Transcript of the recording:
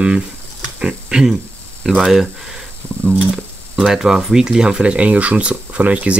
Weil White Dwarf Weekly haben vielleicht einige schon von euch gesehen.